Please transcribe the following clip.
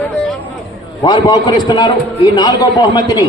వారు బహుకరిస్తున్నారు. ఈ నాలుగో బహుమతిని.